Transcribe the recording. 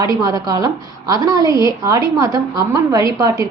ஆடி மாத காலம். அதனாலேயே ஆடி மாதம் அம்மன் வழிபாட்டிற்கு.